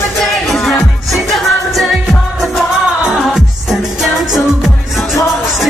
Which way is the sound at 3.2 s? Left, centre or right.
Centre.